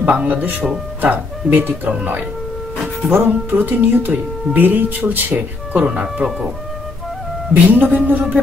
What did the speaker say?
বাংলাদেশও তার ব্যতিক্রম নয়, বরং প্রতিনিয়তই বেড়েই চলছে করোনার প্রকোপ। ভিন্ন ভিন্ন রূপে।